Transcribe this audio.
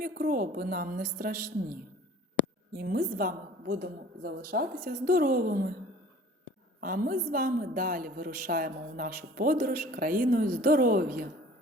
Мікроби нам не страшні. І ми з вами будемо залишатися здоровими. А ми з вами далі вирушаємо у нашу подорож країною здоров'я.